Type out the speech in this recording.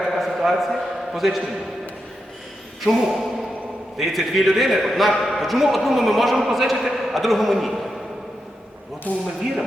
Така ситуація, позич мені. Чому? Здається, дві людини однакові. То чому одному ми можемо позичити, а другому ні? Бо тому ми віримо.